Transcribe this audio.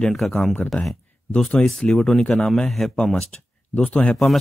का काम करता है। दोस्तों इस लिवर टॉनिक का नाम है हेपामस्ट। दोस्तों हेपामस्ट।